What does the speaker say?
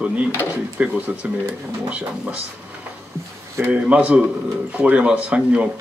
についてご説明申し上げます。まず、郡山産業。